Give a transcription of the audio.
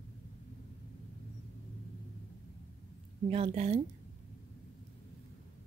You all done?